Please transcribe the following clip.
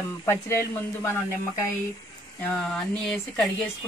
పచ్చిరొయ్యలు ముందు మనం నిమ్మకాయ అన్నీ వేసి కడిగేసుకుని.